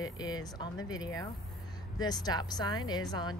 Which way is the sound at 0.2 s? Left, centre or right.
Centre.